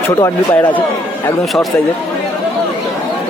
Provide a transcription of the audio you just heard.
ছোটো হাড্ডির পায়রা আছে, একদম শর্ট সাইজের।